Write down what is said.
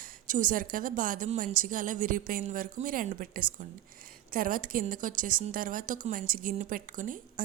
చూసారు కదా, బాదం మంచిగా అలా విరిగిపోయిన వరకు మీరు ఎండబెట్టేసుకోండి. తర్వాత కిందకు వచ్చేసిన తర్వాత ఒక మంచి గిన్నె పెట్టుకుని.